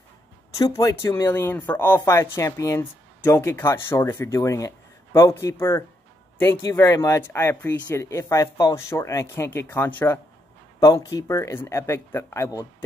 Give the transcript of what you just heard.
2.2 million for all 5 champions. Don't get caught short if you're doing it. Bonekeeper, thank you very much. I appreciate it. If I fall short and I can't get Contra, Bonekeeper is an epic that I will